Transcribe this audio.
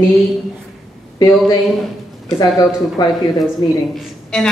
Need building, because I go to quite a few of those meetings. And